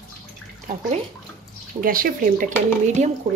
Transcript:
তারপরে গ্যাসের ফ্লেমটাকে আমি মিডিয়াম করে।